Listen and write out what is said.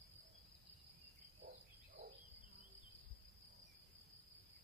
(no speech)